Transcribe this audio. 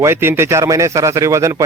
वय 3 ते 4 महिने, सरासरी वजन.